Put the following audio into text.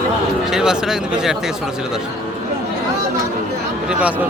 সেই বাচ্চাটা কিন্তু বেশি এর থেকে ছোটো ছিল দর্শক। এটি 5 মাস।